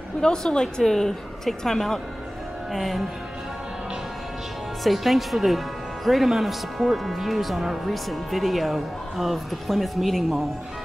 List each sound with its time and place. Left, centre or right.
0.2 s a woman's voice: centre
4.8 s speech: centre